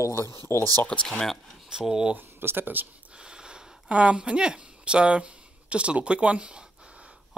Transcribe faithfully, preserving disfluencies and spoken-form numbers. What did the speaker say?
All the, all the sockets come out for the steppers. Um, and yeah, so just a little quick one.